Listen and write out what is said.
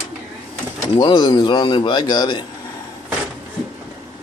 One of them is on there, but I got it.